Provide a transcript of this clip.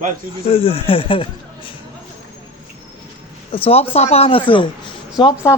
এই যে। সব চাপা আছে, সব চাপা।